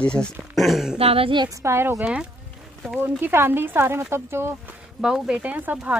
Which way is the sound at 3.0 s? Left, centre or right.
Right.